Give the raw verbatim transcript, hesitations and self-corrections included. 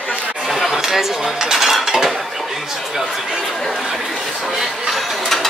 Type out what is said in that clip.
演出が熱い。